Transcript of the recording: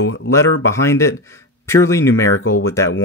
Letter behind it, purely numerical with that